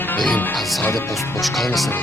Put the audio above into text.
Beyim ben sade post boş kalmasın.